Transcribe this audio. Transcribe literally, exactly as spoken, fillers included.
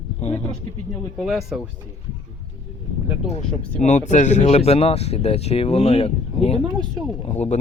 Ми Ага. трошки підняли колеса ось ці. Для того, щоб сівалка трошки Ну це ж нижче. Глибина ж іде, чи воно Ні, як? Ні? Глибина ось цього. Глибина.